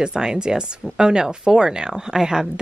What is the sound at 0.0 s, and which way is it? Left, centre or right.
A woman's voice, right.